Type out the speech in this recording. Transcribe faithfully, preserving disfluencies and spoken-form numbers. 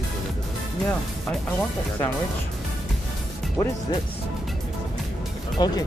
Yeah, I, I want that sandwich. What is this? Okay.